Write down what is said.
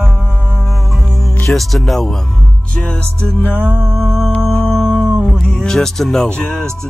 Just to know Him. Just to know Him. Just to know Him. Just to